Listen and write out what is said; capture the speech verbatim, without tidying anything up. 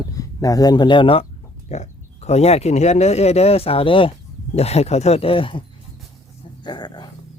หน้าเฮือนเพิ่นแล้วเนาะก็ขออนุญาตขึ้นเฮือนเด้อเอ้ยเด้อสาวเด้อเดี๋ยวขอโทษเด้อ